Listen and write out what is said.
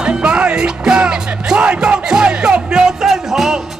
马英九，蔡讲蔡讲刘镇宏。